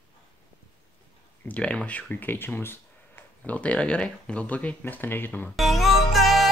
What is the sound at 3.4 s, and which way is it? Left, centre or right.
Speech, left.